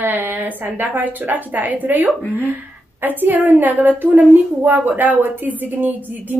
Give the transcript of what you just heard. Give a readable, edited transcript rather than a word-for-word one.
Sandaafaa jechuudha, achi taa'ee tureyyuu. Achi yeroo inni galattuu namni kun waa godhaa waxii zignii.